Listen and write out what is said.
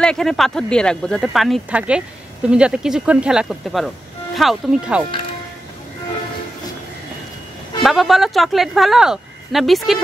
এখানে পাথর দিয়ে রাখবো যাতে পানি থাকে, তুমি যাতে কিছুক্ষণ খেলা করতে পারো। খাও, তুমি খাও। বাবা বলো, চকলেট ভালো না বিস্কিট?